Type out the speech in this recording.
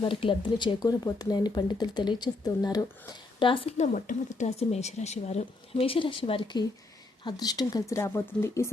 వారికి లబ్ధిని చేకూరబోతున్నాయని పండితులు తెలియజేస్తున్నారు. రాశుల్లో మొట్టమొదటి రాశి మేషరాశి వారు. మేషరాశి వారికి అదృష్టం కలిసి రాబోతుంది. ఈ